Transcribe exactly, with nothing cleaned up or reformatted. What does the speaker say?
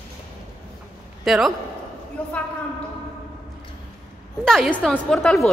Te rog? Eu fac canto. Da, este un sport al.